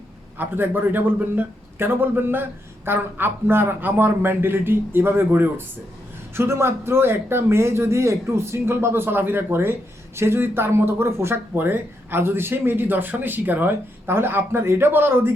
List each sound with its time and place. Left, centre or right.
0.3 s a man's voice: right